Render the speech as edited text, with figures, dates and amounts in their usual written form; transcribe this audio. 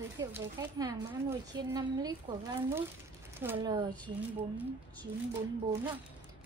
Giới thiệu với khách hàng mã nồi chiên 5 lít của Ganus GL94944 ạ.